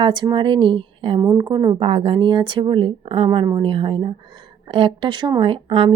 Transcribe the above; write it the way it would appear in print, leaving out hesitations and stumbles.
গাছ মারেনি এমন কোনো বাগানই আছে বলে আমার মনে হয় না। একটা সময় আমি।